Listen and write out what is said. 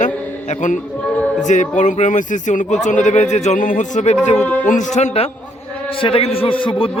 এখন যে পরম প্রেম শ্রী শ্রী অনুকূল চন্দ্রদেবের যে জন্ম মহোৎসবের যে অনুষ্ঠানটা, সেটা কিন্তু শুভ।